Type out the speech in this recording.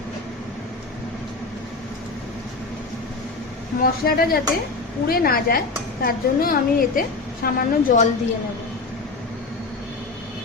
মশলাটা যাতে পুড়ে না যায় তার জন্য আমি এতে সামান্য জল দিয়ে নেব।